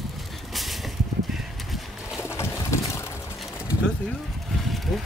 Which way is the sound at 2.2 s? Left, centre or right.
Left.